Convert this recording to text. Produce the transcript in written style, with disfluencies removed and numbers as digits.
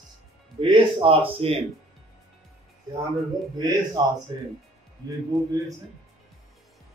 Base are same, ध्यान रखो, base are same, ये दो बेस है।